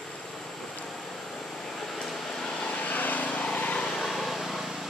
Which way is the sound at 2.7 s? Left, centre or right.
Left.